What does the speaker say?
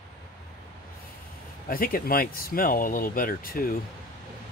I think it might smell a little better too.